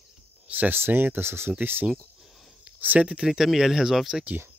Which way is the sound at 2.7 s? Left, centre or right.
Right.